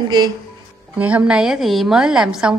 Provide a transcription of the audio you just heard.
Ngày hôm nay thì mới làm xong.